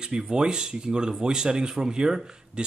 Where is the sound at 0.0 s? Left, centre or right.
Centre.